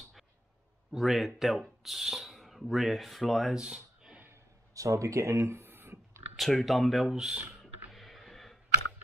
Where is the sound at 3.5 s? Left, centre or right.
Centre.